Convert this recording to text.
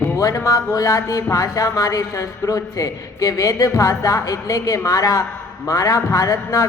ભુવનમાં બોલાતી ભાષા મારી સંસ્કૃત છે કે વેદ ભાષા, એટલે કે મારા ભારતના.